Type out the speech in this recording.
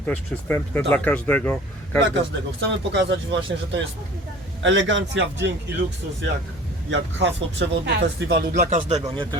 Też przystępne dla każdego. Dla każdego. Chcemy pokazać właśnie, że to jest elegancja, wdzięk i luksus, jak hasło przewodnie festiwalu dla każdego, nie tylko.